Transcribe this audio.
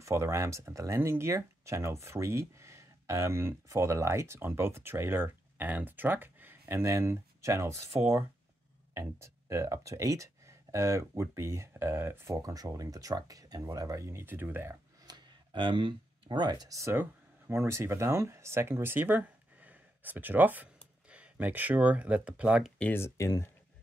For the ramps and the landing gear, channel 3 for the light on both the trailer and the truck, and then channels 4 and up to 8 would be for controlling the truck and whatever you need to do there. All right, so one receiver down, second receiver, switch it off. Make sure that the plug is in.